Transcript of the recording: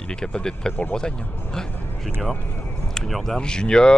Il est capable d'être prêt pour le Bretagne. Junior dame. Junior.